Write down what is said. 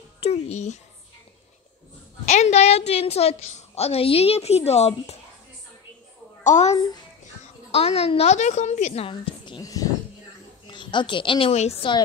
3. And I have to install it on a UUP dump on another computer. No, I'm joking. Okay, anyway, sorry.